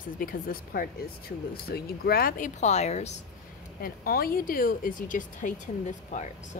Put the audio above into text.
Is because this part is too loose. So you grab a pliers and all you do is you just tighten this part. So.